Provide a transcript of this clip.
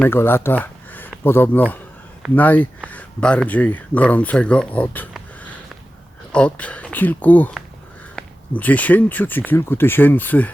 Lata, podobno najbardziej gorącego od kilku dziesięciu czy kilku tysięcy.